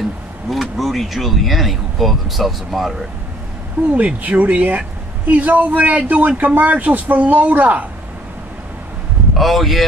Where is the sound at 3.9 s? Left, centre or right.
Right.